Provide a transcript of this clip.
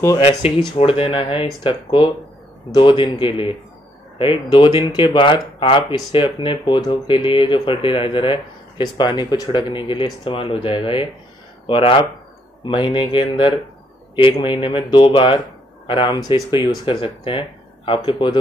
को ऐसे ही छोड़ देना है इस टब को 2 दिन के लिए, राइट। 2 दिन के बाद आप इससे अपने पौधों के लिए जो फर्टिलाइज़र है इस पानी को छिड़कने के लिए इस्तेमाल हो जाएगा ये। और आप महीने के अंदर, एक महीने में 2 बार आराम से इसको यूज़ कर सकते हैं। आपके पौधों।